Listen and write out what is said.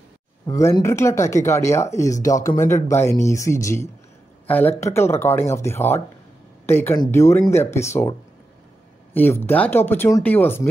Ventricular tachycardia is documented by an ECG, electrical recording of the heart, taken during the episode. If that opportunity was